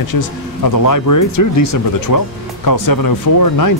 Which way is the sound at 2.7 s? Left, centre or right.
Left.